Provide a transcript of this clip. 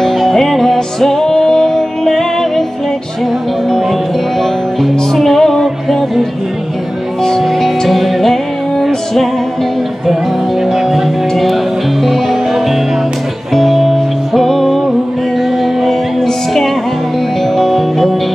And I saw my reflection in the snow-covered hills till the landslide brought me down. Oh, mirror in the sky.